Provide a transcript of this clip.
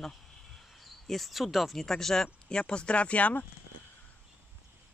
Jest cudownie, także ja pozdrawiam.